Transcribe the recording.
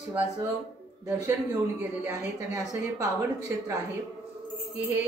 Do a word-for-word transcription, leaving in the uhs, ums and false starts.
शिवाचं दर्शन घेऊन गेलेले आहेत. आणि असं हे पावन क्षेत्र आहे की हे.